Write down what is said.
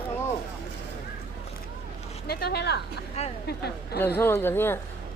Neb tuaj thiab los? Ntxawm Ntxhoo los ntxawm thiab.